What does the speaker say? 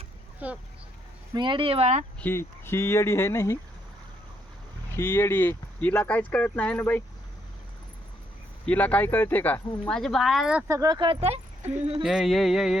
मी येडी आहे बाळा. ही ही येडी आहे ना, ही ही येडी आहे. हिला काहीच कळत नाही ना बाई. हिला काय कळते का? माझ्या बाळाला सगळं कळतंय. ये ये ये ये.